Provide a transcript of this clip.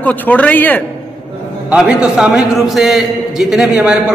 को छोड़ रही है? अभी तो सामूहिक रूप से जितने भी हमारे।